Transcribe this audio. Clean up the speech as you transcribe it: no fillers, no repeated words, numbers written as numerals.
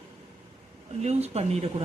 Loose பண்ணிடக்கூடாது.